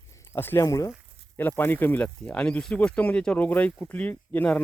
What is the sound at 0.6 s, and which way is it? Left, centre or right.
Speech, left.